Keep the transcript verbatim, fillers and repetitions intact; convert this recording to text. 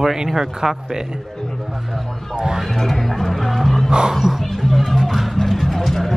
We're in her cockpit.